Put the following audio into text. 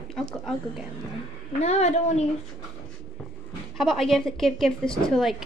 I'll go get him then. No, I don't want to use. How about I give this to like.